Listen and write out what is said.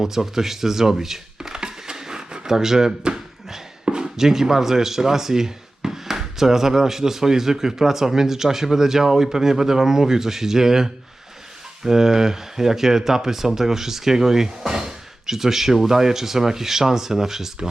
Co ktoś chce zrobić. Także dzięki bardzo jeszcze raz i co, ja zabieram się do swoich zwykłych prac, a w międzyczasie będę działał i pewnie będę wam mówił, co się dzieje, jakie etapy są tego wszystkiego i czy coś się udaje, czy są jakieś szanse na wszystko.